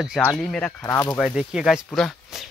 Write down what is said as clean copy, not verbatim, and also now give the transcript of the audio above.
जाली मेरा ख़राब हो गया। देखिए गाइस पूरा।